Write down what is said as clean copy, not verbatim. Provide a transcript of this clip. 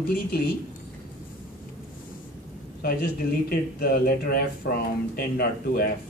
Completely. So I just deleted the letter F from 10.2f.